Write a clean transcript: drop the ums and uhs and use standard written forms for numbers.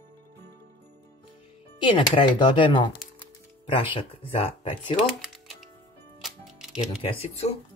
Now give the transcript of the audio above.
I na kraju dodajemo prašak za pecivo, jednu kesicu.